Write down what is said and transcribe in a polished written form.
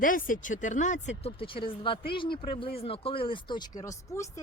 10-14, тобто через 2 тижні приблизно, коли листочки розпустяться.